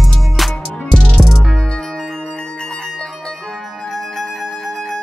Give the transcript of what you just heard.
(no speech)